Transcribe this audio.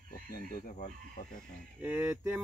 Copinha de 12 é válido em qualquer canto. É, tem.